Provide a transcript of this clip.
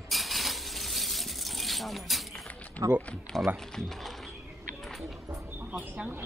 知道吗？好了。好香。